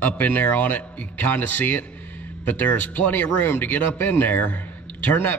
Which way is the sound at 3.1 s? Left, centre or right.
Left.